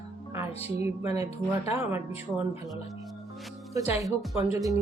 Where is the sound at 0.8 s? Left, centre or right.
Centre.